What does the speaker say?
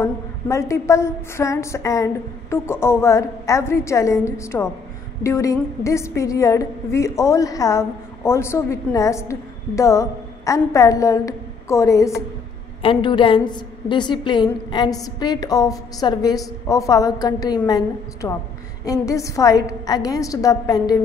Multiple fronts and took over every challenge. Stop. During this period, we all have also witnessed the unparalleled courage, endurance, discipline and spirit of service of our countrymen. Stop. In this fight against the pandemic.